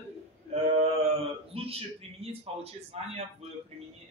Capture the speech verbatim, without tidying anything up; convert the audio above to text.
Э, лучше применить, получить знания в применении.